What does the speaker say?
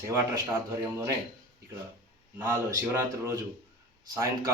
సేవా ట్రస్ట్ ఆధ్వర్యంలోనే ఇక్కడ 4 శివరాత్రి రోజు సాయంకాలం.